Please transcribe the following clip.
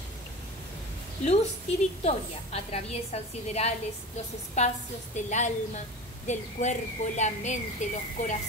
Luz y victoria atraviesan siderales los espacios del alma, del cuerpo, la mente, los corazones.